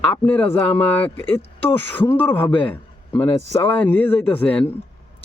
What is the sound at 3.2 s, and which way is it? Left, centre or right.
Speech, left.